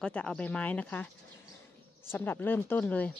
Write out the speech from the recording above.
ก็จะเอาใบไม้นะคะ สำหรับเริ่มต้นเลย